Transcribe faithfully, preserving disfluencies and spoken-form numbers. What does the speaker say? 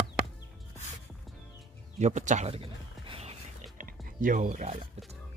Ya pecah lah kene. Ya ora lah pecah.